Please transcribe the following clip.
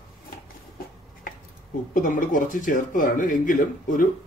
ഉപ്പ് നമ്മൾ കുറച്ച് ചേർത്തതാണ്, എങ്കിലും ഒരു